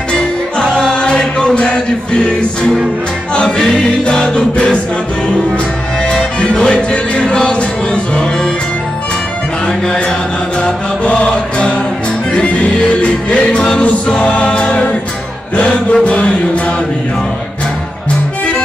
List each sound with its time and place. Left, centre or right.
1.0 s music: left
6.4 s music: left
10.6 s music: left
13.0 s music: left
15.5 s mantra: left